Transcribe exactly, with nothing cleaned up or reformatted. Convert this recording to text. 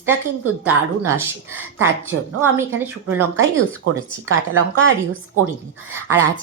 কিন্তু দারুণ আসে, তার জন্য আমি এখানে শুকনো লঙ্কা ইউজ করেছি, কাঁচা লঙ্কা আর ইউজ করিনি। আর আজ।